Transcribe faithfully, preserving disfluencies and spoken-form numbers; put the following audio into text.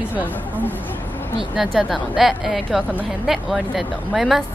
になっちゃったので、えー、今日はこの辺で終わりたいと思います。